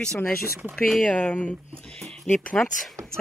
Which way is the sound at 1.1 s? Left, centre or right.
Left.